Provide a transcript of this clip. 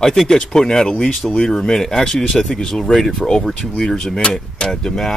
I think that's putting out at least a liter a minute. Actually, this I think is rated for over 2 liters a minute at the max.